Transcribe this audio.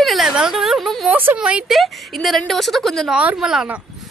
இல்லை, விளாட விளாட இன்னும் மோசமாயிட்டு இந்த 2 வருஷத்தை கொஞ்சம் நார்மல் ஆனான்.